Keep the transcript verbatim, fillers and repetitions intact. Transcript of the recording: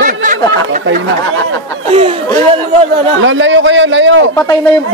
Patay na. Lalayo kayo, layo. Patay na yung